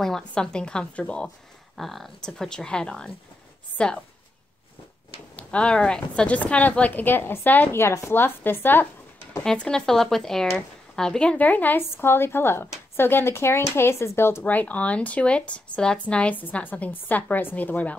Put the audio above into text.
Want something comfortable to put your head on. So, all right. So just kind of like, again, I said, you got to fluff this up, and it's going to fill up with air. But again, very nice quality pillow. So again, the carrying case is built right onto it. So that's nice. It's not something separate, something you have to worry about.